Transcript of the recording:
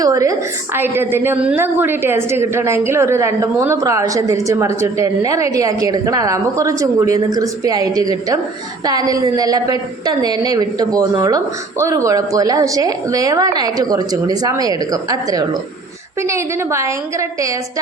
ഒരു ഐറ്റത്തിന് ഒന്നും കൂടി ടേസ്റ്റ് കിട്ടണമെങ്കിൽ ഒരു 2-3 പ്രാവശ്യം തിരിച്ച് മറിച്ചിട്ട് തന്നെ റെഡിയാക്കി എടുക്കണം. അതാകുമ്പോൾ കുറച്ചും കൂടി ഒന്ന് ക്രിസ്പി ആയിട്ട് കിട്ടും. പാനിൽ നിന്നെല്ലാം പെട്ടെന്ന് തന്നെ വിട്ടു പോന്നോളും, ഒരു കുഴപ്പമില്ല. പക്ഷേ വേവാനായിട്ട് കുറച്ചും കൂടി സമയമെടുക്കും, അത്രയേ ഉള്ളൂ. പിന്നെ ഇതിന് ഭയങ്കര ടേസ്റ്റ്.